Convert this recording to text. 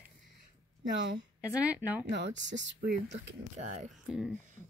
No. Isn't it? No? No, it's this weird looking guy.